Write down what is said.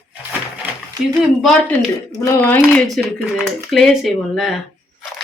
இது இம்பார்ட்டண்ட்டு. இவ்வளோ வாங்கி வச்சுருக்குது. க்ளே செய்வோம்ல.